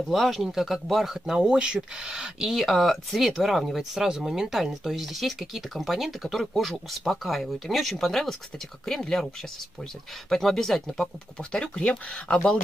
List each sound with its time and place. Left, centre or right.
0.1 s speech: centre
10.3 s speech: centre